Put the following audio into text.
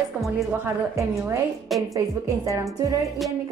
Como Liz Guajardo MUA en Facebook, Instagram, Twitter y en mi